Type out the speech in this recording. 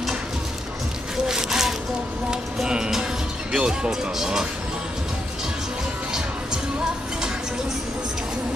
うん、両ソースなのかな。